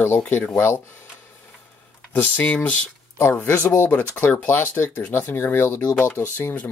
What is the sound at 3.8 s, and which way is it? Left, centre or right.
Speech, left.